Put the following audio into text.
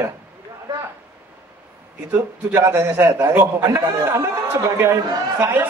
Itu jangan tanya saya, tanya Loh, Anda kan sebagai saya.